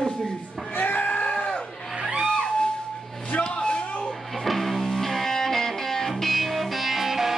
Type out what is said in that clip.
Yeah! Yahoo!